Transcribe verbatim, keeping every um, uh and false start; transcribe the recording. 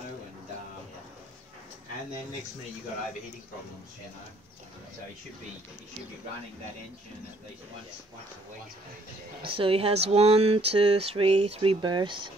And um, and then next minute you got overheating problems, you know. So you should be you should be running that engine at least once once a week. So it has one, two, three, three berths.